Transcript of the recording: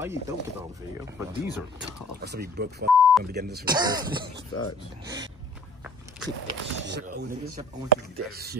I don't get on video, but these are tough. I be book. Gonna be getting this from Facts. Click that shit up, nigga. Click that shit.